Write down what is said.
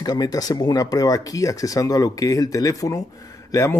Básicamente hacemos una prueba aquí accesando a lo que es el teléfono. Le damos